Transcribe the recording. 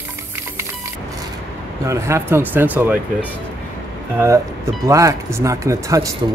Now, in a halftone stencil like this, the black is not going to touch the